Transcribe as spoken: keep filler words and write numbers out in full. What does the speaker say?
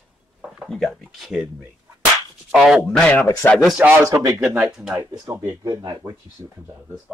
You gotta be kidding me. Oh, man, I'm excited. This, oh, it's gonna be a good night tonight. It's gonna be a good night. Wait till you see what comes out of this box.